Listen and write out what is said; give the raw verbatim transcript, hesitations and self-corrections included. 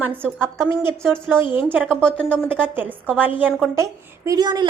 మనసు అప్కమింగ్ ఎపిసోడ్స్లో ఏం జరగబోతుందో ముందుగా తెలుసుకోవాలి అనుకుంటే వీడియోని.